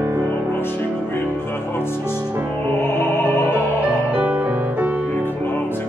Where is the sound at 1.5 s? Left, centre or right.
Left.